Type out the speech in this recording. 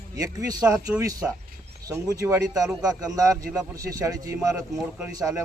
21/6/24चा संगुचीवाडी, तालुका कंधार, जिल्हा परिषद शाळेची इमारत मोडकळीस आल्या.